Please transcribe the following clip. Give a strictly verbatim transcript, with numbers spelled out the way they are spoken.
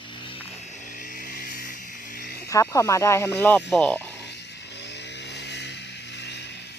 ครับเข้ามาได้ให้มันรอบบ่อ